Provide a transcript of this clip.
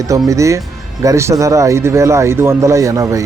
9, గరిష్ట ధర 5,580.